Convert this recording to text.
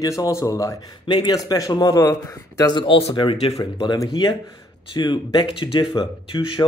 Is also a lie. Maybe a special model does it also very different, but I'm here to beg to differ, to show.